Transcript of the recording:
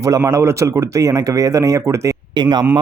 இவ்வளோ மன உளைச்சல் கொடுத்து எனக்கு வேதனையை கொடுத்து எங்கள் அம்மா.